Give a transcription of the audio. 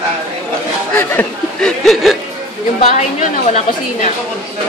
Yung bahay nyo na walang kusina.